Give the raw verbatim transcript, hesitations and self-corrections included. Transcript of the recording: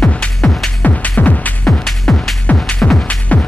(no speech)